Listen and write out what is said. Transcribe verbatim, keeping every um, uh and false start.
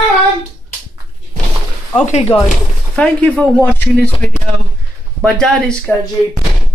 Okay guys, thank you for watching this video. My dad is Sketchy.